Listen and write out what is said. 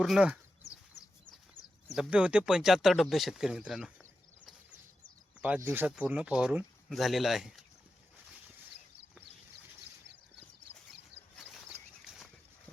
पूर्ण डब्बे होते 75 डब्बे शेतकरी मित्रांनो. 5 दिवसात पूर्ण फवारून झालेला आहे.